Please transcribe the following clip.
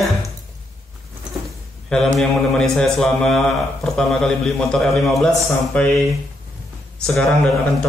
Helm yang menemani saya selama pertama kali beli motor R15 sampai sekarang dan akan tetap.